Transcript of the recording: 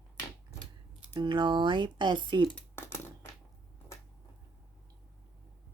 180